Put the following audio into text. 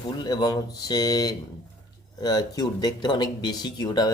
ফুল এবং হচ্ছে কিউট, দেখতে অনেক বেশি কিউট।